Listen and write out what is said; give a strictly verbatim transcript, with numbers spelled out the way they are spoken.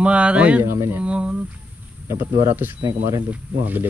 Kemarin. Oh iya, ngamen ya. Dapat dua ratus katanya kemarin tuh. Wah, gede.